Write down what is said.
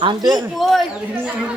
Aunty.